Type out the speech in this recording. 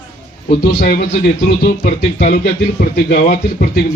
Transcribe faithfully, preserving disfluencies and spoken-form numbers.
उद्धव साहेबांचं नेतृत्व प्रत्येक तालुक्यातील, प्रत्येक गावातील, प्रत्येक.